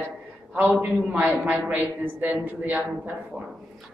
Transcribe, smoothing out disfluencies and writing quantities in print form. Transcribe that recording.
How do you migrate this then to the Yahoo platform?